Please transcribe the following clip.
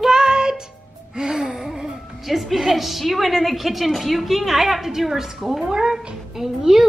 What? Just because she went in the kitchen puking, I have to do her schoolwork? And you.